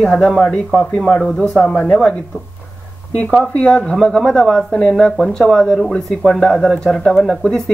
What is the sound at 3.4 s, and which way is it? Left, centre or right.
Speech, left.